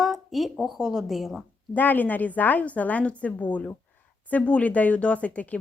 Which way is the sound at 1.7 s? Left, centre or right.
Left.